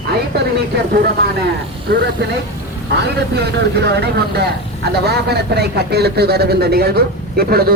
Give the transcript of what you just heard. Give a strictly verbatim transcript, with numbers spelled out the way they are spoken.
ஐம்பது மீட்டர் தூரமான தூரத்தினை ஆயிரத்தி ஐநூறு கிலோ எடை கொண்ட அந்த வாகனத்தினை கட்டியிழுத்து வருகின்ற நிகழ்வு இப்பொழுது.